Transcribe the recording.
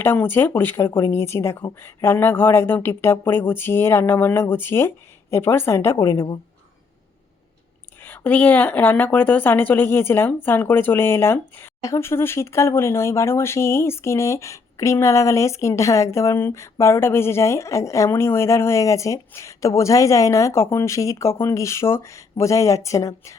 মুছে পরিষ্কার করে নিয়েছি। দেখো রান্নাঘর একদম টিপটাপ করে গুছিয়ে, রান্না বান্না গুছিয়ে এরপর স্নানটা করে নেব। ওদিকে রান্না করে তো স্নানে চলে গিয়েছিলাম, স্নান করে চলে এলাম। এখন শুধু শীতকাল বলে নয়, 12 মাসই স্কিনে ক্রিম না লাগালে স্কিনটা একদম 12টা বেজে যায়, এমনই ওয়েদার হয়ে গেছে। তো বোঝাই যায় না কখন শীত কখন গ্রীষ্ম, বোঝাই যাচ্ছে না।